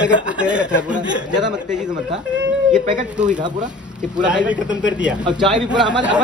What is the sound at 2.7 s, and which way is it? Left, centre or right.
Speech, right.